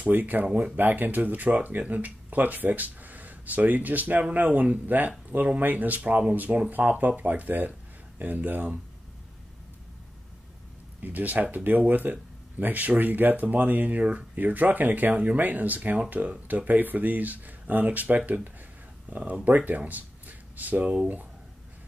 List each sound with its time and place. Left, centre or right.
0.0 s speech: right
11.0 s speech: right